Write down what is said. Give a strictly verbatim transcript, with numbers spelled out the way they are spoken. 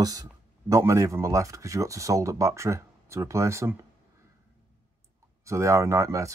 Not many of them are left because you've got to solder battery to replace them. So they are a nightmare to